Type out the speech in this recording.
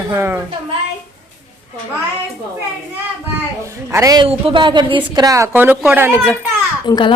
అరే ఉప్పు ప్యాకెట్ తీసుకురా కొనుక్కోవడానికి. ఇంకా.